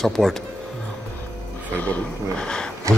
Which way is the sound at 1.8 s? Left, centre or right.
Left.